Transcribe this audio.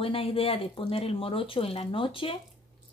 Buena idea de poner el morocho en la noche.